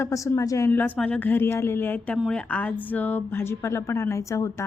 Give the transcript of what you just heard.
पासून माझ्या इनलॉज माझ्या घरी आलेले आहेत, त्यामुळे आज भाजीपाला पण आणायचा होता.